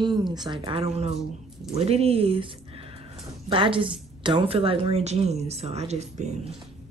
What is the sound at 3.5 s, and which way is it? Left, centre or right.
A woman's voice, centre.